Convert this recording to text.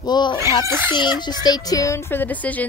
We'll have to see. Just stay tuned for the decision.